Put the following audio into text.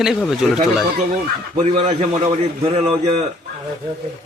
এইভাবে জলের তলায়? এখানে কত পরিবার আছে মোটামুটি ধরে নাও যে।